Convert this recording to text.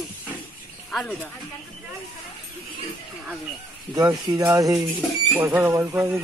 আলু দাও, আলু। জয় শ্রী রাধে। পয়সা।